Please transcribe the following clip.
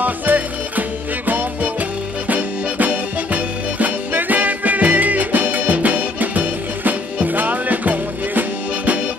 Danser du gombo. Menez. Dans les cogniers.